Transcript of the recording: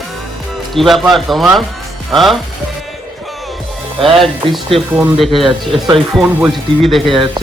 কি ব্যাপার তোমার? হ্যাঁ, এক দৃষ্টে ফোন দেখে যাচ্ছে, সরি ফোন বলছি, টিভি দেখে যাচ্ছে।